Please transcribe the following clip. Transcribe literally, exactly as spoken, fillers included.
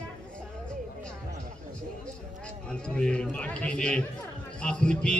Altre macchine apripista.